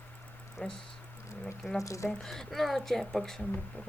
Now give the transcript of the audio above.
Ми кімнату здаємо. Ну, я поки що не.